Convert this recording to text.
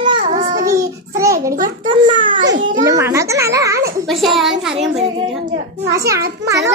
ഇതിന്റെ മണമൊക്കെ നല്ലതാണ്. പക്ഷെ ഞങ്ങൾക്ക് അറിയാൻ പറ്റത്തില്ല. പക്ഷെ മണം.